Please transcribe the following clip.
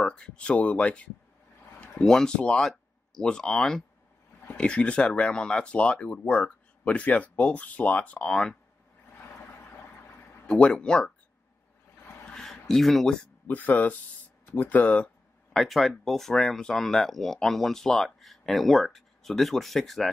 So like one slot was on, if you just had RAM on that slot, it would work. But if you have both slots on, it wouldn't work. Even with the I tried both RAMs on that one, on one slot, and it worked. So this would fix that.